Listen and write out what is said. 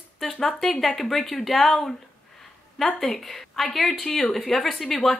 There's nothing that can break you down. Nothing. I guarantee you, if you ever see me walk